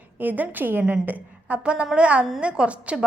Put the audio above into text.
ഇതും ചെയ്യുന്നുണ്ട്. അപ്പോൾ നമ്മൾ അന്ന് കുറച്ച്.